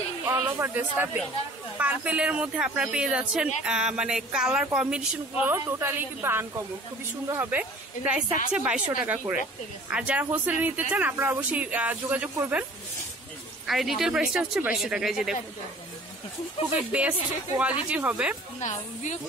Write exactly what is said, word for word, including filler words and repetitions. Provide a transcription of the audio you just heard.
All over ড্রেসটা পার্পেলের মধ্যে আপনারা পেয়ে যাচ্ছেন, মানে কালার কম্বিনেশন গুলো টোটালি কিন্তু আনকমন, খুবই সুন্দর হবে। প্রাইস থাকছে বাইশশো টাকা করে। আর যারা হোলসেলে নিতে চান আপনারা অবশ্যই যোগাযোগ করবেন। আর রিটেল প্রাইসটা হচ্ছে বাইশশো টাকা। এই যে দেখুন, খুবই বেস্ট কোয়ালিটির হবে।